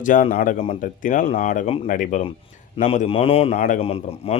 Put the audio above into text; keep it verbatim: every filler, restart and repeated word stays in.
நாடக மன்றத்தினால் நாடகம் நடைபெறும். நமது மனோ நாடக மன்றம். மனோ.